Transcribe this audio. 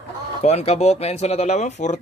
Kuan kabuok na install na to laban.